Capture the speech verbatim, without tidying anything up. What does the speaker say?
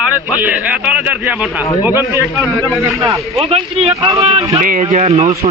બત્રીસ, એ ત્રણ હજાર થયા મોટા. ઓગણત્રીસ એકાવન રૂપિયામાં ગિરનાર. ઓગણત્રીસ એકાવન. બે હજાર નવસો.